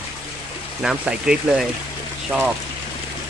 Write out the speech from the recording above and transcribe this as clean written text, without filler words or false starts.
น้ำใสกริบเลย ชอบ